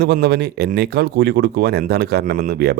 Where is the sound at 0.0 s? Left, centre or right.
Right.